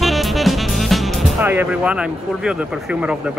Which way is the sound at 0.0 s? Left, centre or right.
Centre.